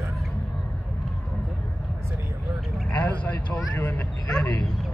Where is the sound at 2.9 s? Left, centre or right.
Centre.